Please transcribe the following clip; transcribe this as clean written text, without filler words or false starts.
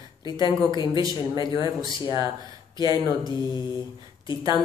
Ritengo che invece il Medioevo sia pieno di